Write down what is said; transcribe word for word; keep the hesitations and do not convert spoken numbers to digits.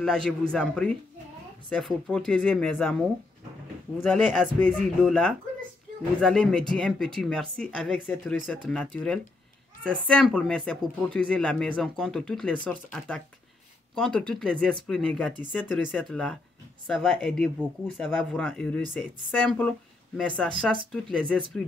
Là, je vous en prie, c'est pour protéger mes amours. Vous allez asperger l'eau là. Vous allez me dire un petit merci avec cette recette naturelle. C'est simple, mais c'est pour protéger la maison contre toutes les sortes d'attaques, contre tous les esprits négatifs. Cette recette-là, ça va aider beaucoup, ça va vous rendre heureux. C'est simple, mais ça chasse tous les esprits.